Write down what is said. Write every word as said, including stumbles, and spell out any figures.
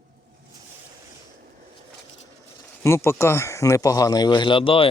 Ну, поки непогано і виглядає.